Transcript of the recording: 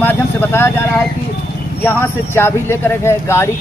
माध्यम से बताया जा रहा है कि यहाँ से चाबी लेकर है गाड़ी।